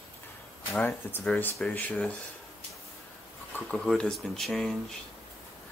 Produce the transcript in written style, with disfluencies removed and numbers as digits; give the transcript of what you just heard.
Alright, it's very spacious. Cooker hood has been changed.